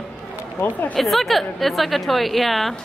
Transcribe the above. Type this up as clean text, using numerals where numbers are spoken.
It's like a toy, yeah.